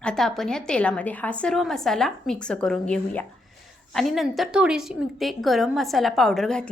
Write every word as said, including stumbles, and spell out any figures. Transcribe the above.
आता आपण या तेलामध्ये हा सर्व मसाला मिक्स करून घेऊया आणि नंतर थोडीशी मी ते गरम मसाला पावडर घातली.